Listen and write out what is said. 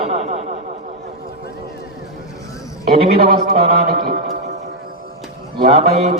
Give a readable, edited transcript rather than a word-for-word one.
8వ స్థానానికి 55.